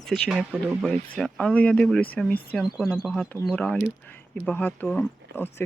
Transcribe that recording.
Чи не подобається. Але я дивлюся, в місті Анкона багато муралів і багато оцих.